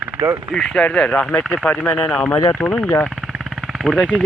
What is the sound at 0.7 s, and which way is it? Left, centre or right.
Speech, left.